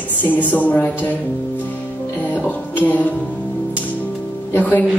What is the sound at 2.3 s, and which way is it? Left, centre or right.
Music, left.